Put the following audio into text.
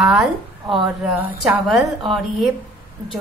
दाल और चावल और ये जो।